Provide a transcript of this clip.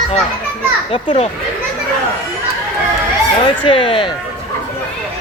옆으로. 그렇지.